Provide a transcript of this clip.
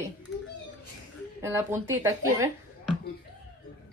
En la puntita aquí, ¿ves?